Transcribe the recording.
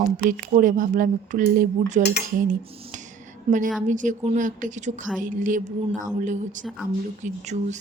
Complete করে ভাবলাম একটু লেবুর জল খেয়ে নিই। মানে আমি যে কোনো একটা কিছু খাই, লেবু না হলে হচ্ছে আমলকির জুস।